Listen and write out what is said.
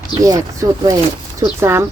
แยกสุดไว้สุดสาม